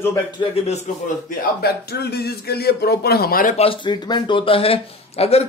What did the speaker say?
जो बैक्टीरिया के बेस के ऊपर होती है। अब बैक्टीरियल डिजीज के लिए प्रॉपर हमारे पास ट्रीटमेंट होता है। अगर